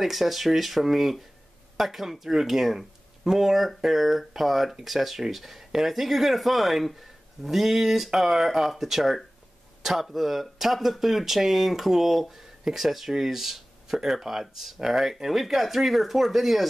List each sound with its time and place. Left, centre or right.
0.0 s speech: centre